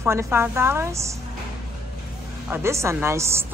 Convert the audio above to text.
$25. Oh, this is a nice